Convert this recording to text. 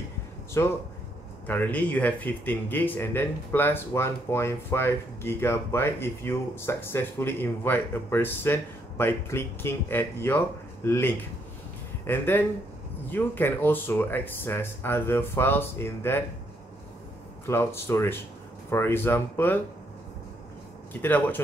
So currently you have 15 gigs and then plus 1.5 gigabyte if you successfully invite a person by clicking at your link. And then you can also access other files in that cloud storage. For example, kita dah buat.